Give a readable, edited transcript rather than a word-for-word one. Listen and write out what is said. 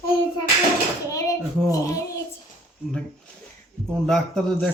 এখন কোন ডাক্তারের।